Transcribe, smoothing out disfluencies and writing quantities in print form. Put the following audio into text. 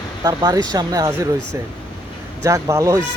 তার বাড়ির সামনে হাজির হয়েছে। যাক, ভালো হয়েছে।